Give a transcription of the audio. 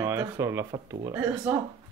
No, è solo la fattura. Lo so.